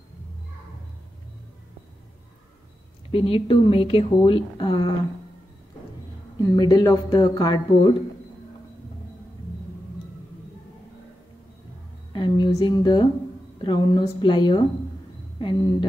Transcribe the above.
We need to make a hole in middle of the cardboard. I am using the round nose plier and